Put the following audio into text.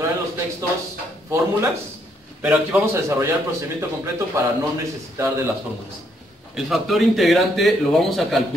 En los textos fórmulas, pero aquí vamos a desarrollar el procedimiento completo para no necesitar de las fórmulas. El factor integrante lo vamos a calcular.